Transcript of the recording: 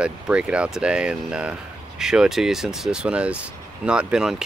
I'd break it out today and show it to you since this one has not been on